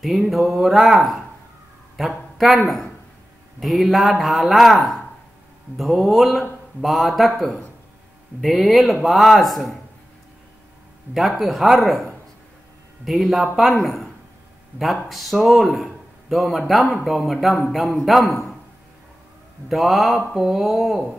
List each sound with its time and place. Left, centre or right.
0.0 s speech: centre
2.0 s speech: centre
11.1 s speech: centre
14.7 s speech: right
15.0 s speech: centre
19.7 s speech: centre